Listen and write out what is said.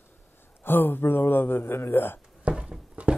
Oh, blah, blah, blah, blah.